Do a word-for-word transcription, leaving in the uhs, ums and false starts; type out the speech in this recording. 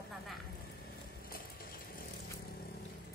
Nạ nạ.